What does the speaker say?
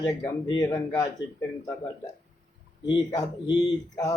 గంభీరంగా చిత్రించబడ్డాయి. ఈ కథ.